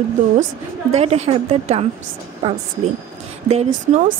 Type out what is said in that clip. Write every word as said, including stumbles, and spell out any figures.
Those that have the term parsley. There is no.